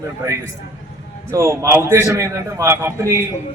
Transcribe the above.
మేము ట్రై చేస్తున్నాం. సో మా ఉద్దేశం ఏంటంటే మా కంపెనీ